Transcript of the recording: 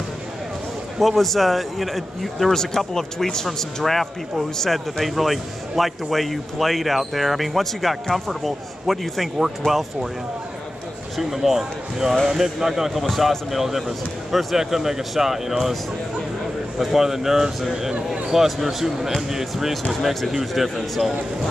What was, there was a couple of tweets from some draft people who said that they really liked the way you played out there. I mean, once you got comfortable, what do you think worked well for you? Shooting the ball. You know, I knocked down a couple of shots that made all the difference. First day I couldn't make a shot, you know, that's part of the nerves, and plus we were shooting from the NBA threes, which makes a huge difference. So.